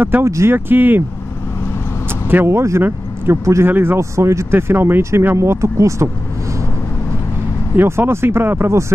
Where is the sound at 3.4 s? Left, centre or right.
Right.